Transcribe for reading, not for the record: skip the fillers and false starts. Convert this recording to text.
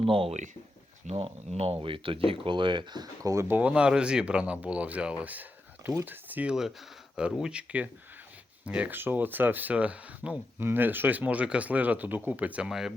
Новий. Ну, новий тоді, коли, бо вона розібрана була, взялась. Тут ціле, ручки. Якщо оце все, ну, не, щось може якась лижа, то докупиться, має.